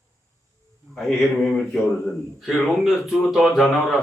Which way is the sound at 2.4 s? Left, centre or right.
Centre.